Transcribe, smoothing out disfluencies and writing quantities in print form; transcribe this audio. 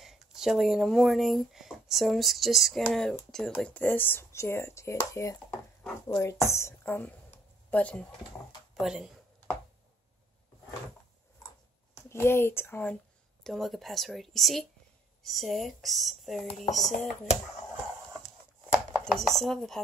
Jelly in the morning. So I'm just gonna do it like this. Yeah. Words. Button. Button. Yay, it's on. Don't look at password. You see? 637. Does it still have the password?